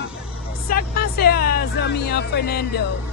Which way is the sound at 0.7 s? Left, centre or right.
Left.